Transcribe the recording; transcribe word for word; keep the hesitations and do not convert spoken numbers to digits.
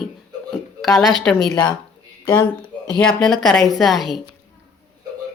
कालाष्टमीला त्या हे आपल्याला करायचं आहे.